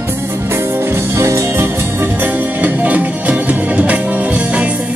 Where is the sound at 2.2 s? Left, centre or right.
Right.